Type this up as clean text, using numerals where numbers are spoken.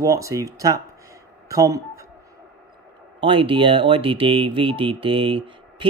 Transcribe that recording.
What? So you tap comp, ID, IDD, VDD,